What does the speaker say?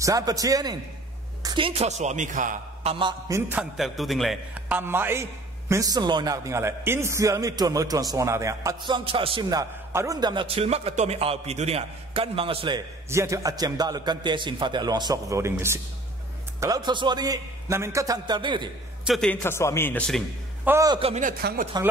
Cun Pathian in in thluasuahmi kha amah hmin thantertu ding le amah ih hmin sunlawinak dingah le in fialmi ṭuanvo ṭuansuahnak dingah a thuthang ṭha simnak, a rundamnak thilmak a tuahmi aupitu dingah kan hmang a si le ziangthil a cem dah lo kan tesin fate a luang suak vo dingmi si. Ka lo thluasuah ding ih na min ka thanter ding a ti. Cutin thluasuahmi na si ding. Aw, ka min a thang maw thang lo.